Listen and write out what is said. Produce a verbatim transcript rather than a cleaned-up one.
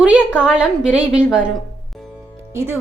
உரிய காலம் விரைவில் வரும். இது.